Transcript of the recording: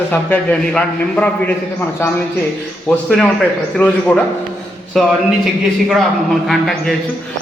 Subscribe చేయండి. ఇలాంటి number of videos అయితే మన ఛానల్ నుంచి వస్తూనే ఉంటాయి ప్రతిరోజు కూడా. సో అన్నీ చెక్ చేసి కూడా మమ్మల్ని కాంటాక్ట్ చేయొచ్చు.